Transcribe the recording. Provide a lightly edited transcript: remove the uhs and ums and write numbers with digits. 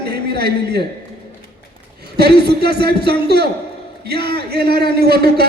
नेहमी राहिलेली आहे. तरी सुद्धा साहेब सांगतो, या येणाऱ्या निवडणुका.